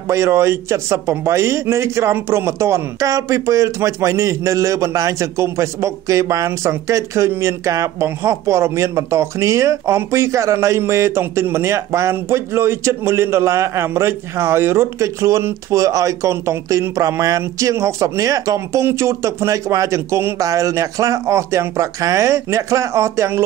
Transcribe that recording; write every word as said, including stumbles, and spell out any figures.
បីរយចិតសិបប្រាំបីនៃក្រមព្រហ្មទណ្ឌ។ កាលពីពេលថ្មីៗនេះ នៅលើបណ្ដាញសង្គម Facebook គេបានសង្កេតឃើញមានការបង្ហោះព័ត៌មានបន្តគ្នាអំពីករណីមេតុងទីនម្នាក់បានវេចលុយជិតមួយលានដុល្លារអាមេរិក ហើយរត់គេចខ្លួន ធ្វើឲ្យកូនតុងទីនប្រមាណជាងហុកសិបនាក់កំពុងជូតទឹកភ្នែកក្បាលជង្គង់ ដែលអ្នកខ្លះអស់ទាំងប្រាក់ខែ អ្នកខ្លះអស់ទាំង